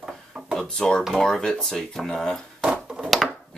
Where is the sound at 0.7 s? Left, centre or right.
Centre.